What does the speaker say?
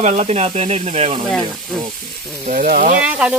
വെള്ളത്തിനകത്ത് തന്നെ ഇരുന്ന് വേവണം അല്ലയോ? ഓക്കെ. അതായത് ആ. ഞാൻ.